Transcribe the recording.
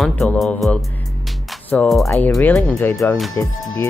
Tolovil. So I really enjoy drawing this